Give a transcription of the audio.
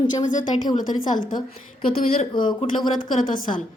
तुमच्यामध्ये जर त्या ठेवलं तरी चालतं किंवा तुम्ही जर कुठलं व्रत करत असाल.